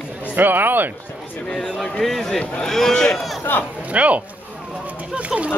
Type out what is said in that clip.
Yo, Alan. You made it look easy. Yo.